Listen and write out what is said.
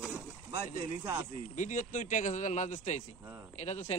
ভাই ইলিশ আছি। ভিডিও তো উঠে গেছে, মাছ বেচতে আইছি। এটা তো।